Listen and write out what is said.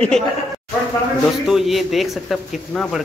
दोस्तों ये देख सकते हैं आप कितना बड़ा।